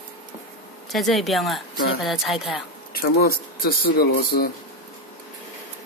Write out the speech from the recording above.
在这边啊，直接把它拆开啊。全部这四个螺丝。